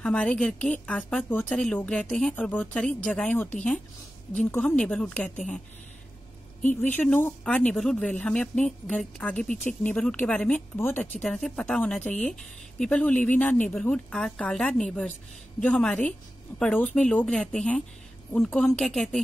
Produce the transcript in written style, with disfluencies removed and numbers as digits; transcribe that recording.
हमारे घर के आसपास बहुत सारे लोग रहते हैं और बहुत सारी जगहें होती हैं जिनको हम नेबरहुड कहते हैं। We should know our neighbourhood well. हमें अपने घर आगे पीछे नेबरहुड के बारे में बहुत अच्छी तरह से पता होना चाहिए। People who live in our neighbourhood are called our neighbours. जो हमारे पड़ोस में लोग रहते हैं उनको हम क्या कहते हैं?